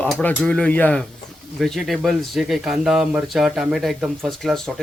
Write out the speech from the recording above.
આપણા જોઈ લો અહીંયા વેજીટેબલ્સ, જે કંઈ કાંદા, મરચાં, ટામેટા એકદમ first class sauté.